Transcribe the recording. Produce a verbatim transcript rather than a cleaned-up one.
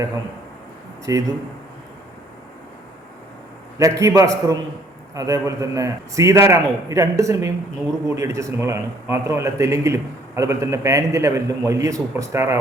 അദ്ദേഹം ചെയ്തു. ലക്കി ഭാസ്കറും അതേപോലെ തന്നെ സീതാരാമവും, ഈ രണ്ട് സിനിമയും നൂറ് കോടി അടിച്ച സിനിമകളാണ്. മാത്രമല്ല, തെലുങ്കിലും അതുപോലെ തന്നെ പാൻ ഇന്ത്യ ലെവലിലും വലിയ സൂപ്പർ സ്റ്റാർ.